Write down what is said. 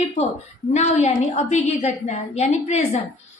Before, now यानी अभी की घटना, यानी प्रेजेंट।